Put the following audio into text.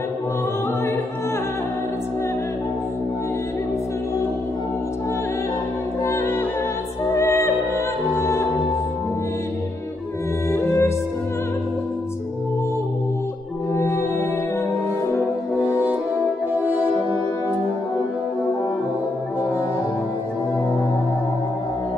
Mein Herzen in Fluten der Zierde im Höchsten zu Ehren.